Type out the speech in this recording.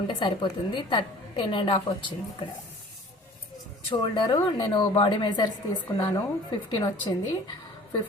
ఉంటే సరిపోతుంది. 10.5 వచ్చింది ఇక్కడ. షోల్డరు నేను బాడీ మెజర్స్ తీసుకున్నాను, 15 వచ్చింది.